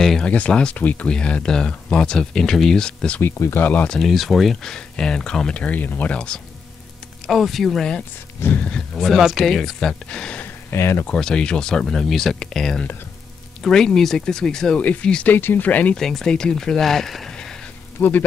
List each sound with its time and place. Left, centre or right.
0.0 s speech: centre
3.2 s speech: left
3.6 s speech: left
3.9 s speech: centre
7.2 s speech: centre
8.4 s speech: left
8.6 s speech: centre
10.4 s a sound: left
11.1 s speech: centre
14.8 s speech: left
16.0 s speech: centre
18.0 s speech: left